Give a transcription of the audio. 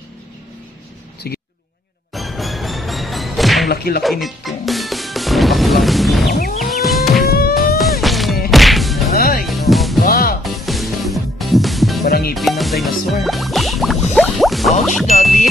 Sige. Ang laki-laki nito. Ay, ginoo ba? Parang ngipin ng dinosaur. Ouch, daddy.